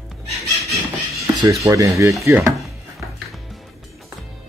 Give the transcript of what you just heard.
Vocês podem ver aqui, ó.